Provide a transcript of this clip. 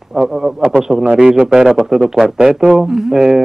Από όσο γνωρίζω, πέρα από αυτό το κουαρτέτο.